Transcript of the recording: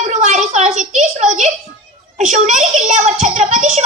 February 1630 रोजी शिवनेरी किल्ल्यावर छत्रपती.